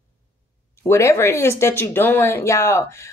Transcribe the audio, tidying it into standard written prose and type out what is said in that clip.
Whatever it is that you're doing, y'all,